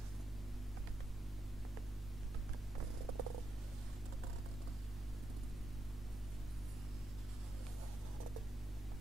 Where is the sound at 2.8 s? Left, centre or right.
Right.